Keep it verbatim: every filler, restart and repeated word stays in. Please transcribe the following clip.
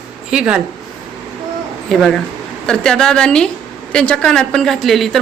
ही घाल. हे बघा, तर त्या दादांनी त्यांच्या कानात पण घातलेली तर.